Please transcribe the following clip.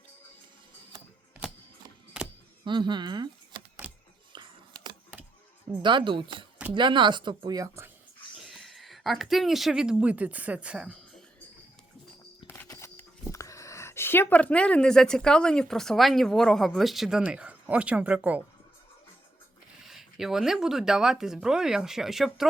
Угу. Дадуть. Для наступу як. Активніше відбити все це. Ще партнери не зацікавлені в просуванні ворога ближче до них. Ось в чому прикол. І вони будуть давати зброю, щоб.